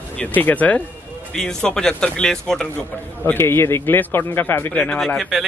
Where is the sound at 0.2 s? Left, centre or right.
Left.